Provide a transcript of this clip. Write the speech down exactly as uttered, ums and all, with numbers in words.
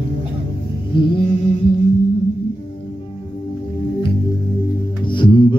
सुबह।